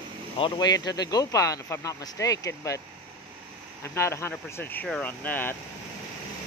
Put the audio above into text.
All the way into Dagupan, if I'm not mistaken, but I'm not 100% sure on that.